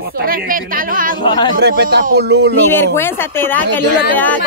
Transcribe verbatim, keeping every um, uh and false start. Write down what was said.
Respeta a los adultos. Respeta por Lulo. Ni vergüenza te da que Lulo te da.